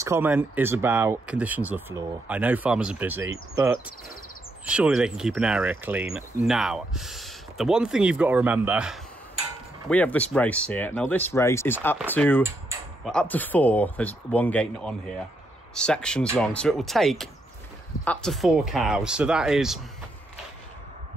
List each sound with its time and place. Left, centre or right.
0.0 s speech: centre